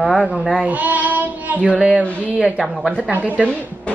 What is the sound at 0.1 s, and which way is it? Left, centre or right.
Speech, right.